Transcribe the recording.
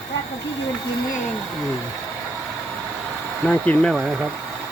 แซ่บตรงที่ยืนกินนี่เอง นั่งกินไม่ไหวนะครับ